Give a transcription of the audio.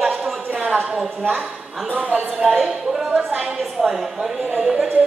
కష్టం వచ్చినా నష్టం వచ్చినా అందరూ కలిసి ఉండాలి, ఒకరికొకరు సాయం చేసుకోవాలి. మరి నేను అదేగా.